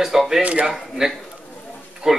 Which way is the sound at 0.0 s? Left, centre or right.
Centre.